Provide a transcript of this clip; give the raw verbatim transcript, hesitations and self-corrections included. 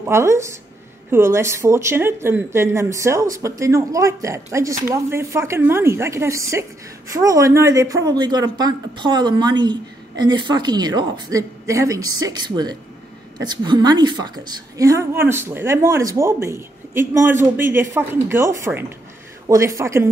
Others who are less fortunate than, than themselves, but they're not like that. They just love their fucking money. They could have sex. For all I know, they've probably got a, bun- a pile of money and they're fucking it off. They're, they're having sex with it. That's money fuckers. You know, honestly, they might as well be. It might as well be their fucking girlfriend or their fucking